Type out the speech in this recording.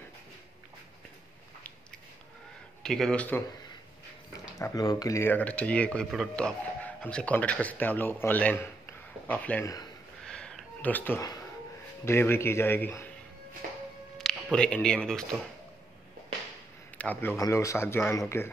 ठीक है दोस्तों, आप लोगों के लिए अगर चाहिए कोई प्रोडक्ट तो आप हमसे कांटेक्ट कर सकते हैं। आप लोग ऑनलाइन ऑफलाइन दोस्तों डिलीवरी की जाएगी पूरे इंडिया में। दोस्तों आप लोग हम लोग के साथ ज्वाइन होके।